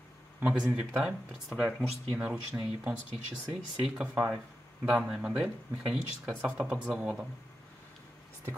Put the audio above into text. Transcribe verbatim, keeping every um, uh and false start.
Магазин VIPTime представляет мужские наручные японские часы Seiko пять. Данная модель механическая с автоподзаводом.